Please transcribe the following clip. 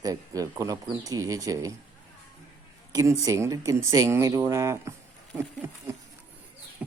แต่เกิดคนละพื้นที่เฉยๆ กินเสงหรือกินเซ็งไม่รู้นะ